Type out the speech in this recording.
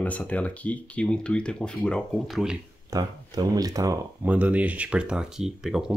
Nessa tela aqui, que o intuito é configurar o controle, tá? Então ele tá mandando aí a gente apertar aqui, pegar o